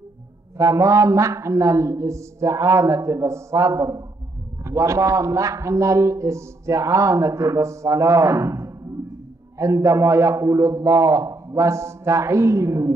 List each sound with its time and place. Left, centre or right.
0.6 s a man's voice: right